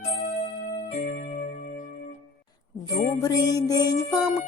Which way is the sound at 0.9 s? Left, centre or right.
Left.